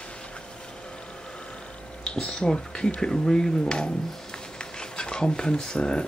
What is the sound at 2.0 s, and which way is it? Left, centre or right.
Speech, centre.